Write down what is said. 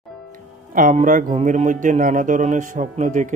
আমরা ঘুমের মধ্যে নানা ধরনের স্বপ্ন দেখে।